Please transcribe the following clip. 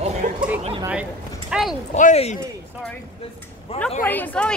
Hey! Oi! Sorry. Look where you're going.